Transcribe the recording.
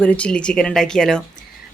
ഒരു chilli chicken ഉണ്ടാക്കിയാലോ?